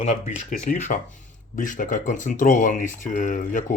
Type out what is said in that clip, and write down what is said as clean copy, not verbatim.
Вона більш кисліша, більш така концентрованість, в яку.